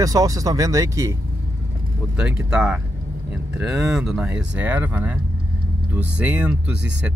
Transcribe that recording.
Pessoal, vocês estão vendo aí que o tanque tá entrando na reserva, né? 270.